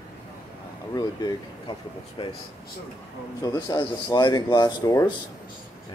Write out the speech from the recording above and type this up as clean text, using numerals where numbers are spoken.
A really big, comfortable space. So this has a sliding glass doors.